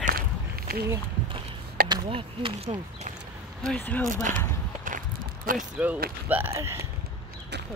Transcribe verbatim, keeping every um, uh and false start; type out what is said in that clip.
We are walking from horse robot, horse robot.